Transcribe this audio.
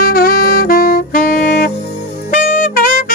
(no speech)